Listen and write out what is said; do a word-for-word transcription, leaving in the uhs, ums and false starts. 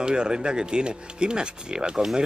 Novia horrenda que tiene. ¿Qué más quiere? ¿Va a comer?